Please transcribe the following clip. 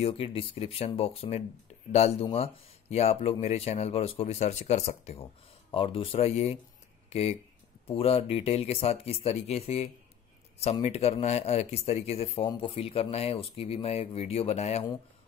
की description box में डाल दूंगा, या आप लोग मेरे चैनल पर उसको भी सर्च कर सकते हो। और दूसरा ये कि पूरा डिटेल के साथ किस तरीके से सबमिट करना है, किस तरीके से फॉर्म को फिल करना है, उसकी भी मैं एक वीडियो बनाया हूँ।